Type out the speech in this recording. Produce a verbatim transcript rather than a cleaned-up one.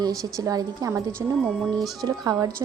এসেছিলো। আর এদিকে আমাদের জন্য মোমো নিয়ে এসেছিলো খাওয়ার জন্য।